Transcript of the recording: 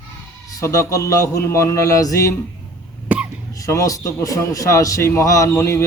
সদাকাল্লাহুল মান্নাল আজিম। সমস্ত প্রশংসা সেই মহান মনিবের।